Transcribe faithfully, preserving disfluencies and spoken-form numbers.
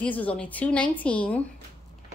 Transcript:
These was only two nineteen.